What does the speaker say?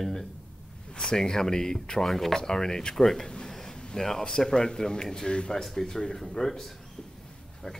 Seeing how many triangles are in each group. Now I've separated them into basically three different groups. Okay.